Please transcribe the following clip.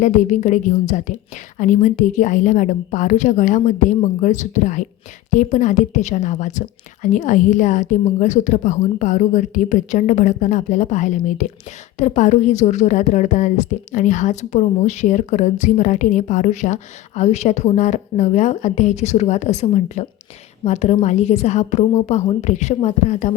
देवींकडे घेऊन जाते आणि म्हणते की आईला मॅडम, पारूच्या गळ्यामध्ये मंगळसूत्र आहे, ते पण आदित्यच्या नावाचं. आणि अहिल्या ते मंगळसूत्र पाहून पारूवरती प्रचंड भडकताना आपल्याला पाहायला मिळते. तर पारू ही जोरजोरात रडताना दिसते आणि हाच प्रोमो शेअर करत झी मराठीने पारूच्या आयुष्यात होणार नव्या अध्यायाची सुरुवात असं म्हटलं. मात्र मालिकेचा हा प्रोमो पाहून प्रेक्षक मात्र आता.